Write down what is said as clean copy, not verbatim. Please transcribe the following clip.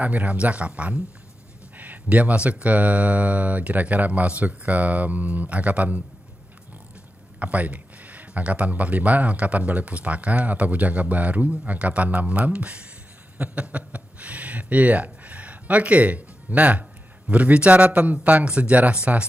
Amir Hamzah kapan? Dia masuk ke, kira-kira masuk ke angkatan apa ini? Angkatan 45, angkatan Balai Pustaka atau Pujangga Baru, angkatan 66. Iya. Oke. Nah, berbicara tentang sejarah sastra.